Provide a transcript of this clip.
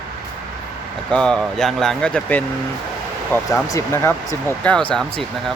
แล้วก็ยางหลังก็จะเป็นขอบ 30 นะครับ 16 9 30 นะครับ